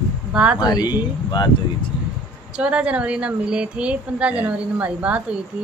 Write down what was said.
बात हुई थी। बात हुई थी। 14 जनवरी ने मिले थे, 15 जनवरी ने हमारी बात हुई थी।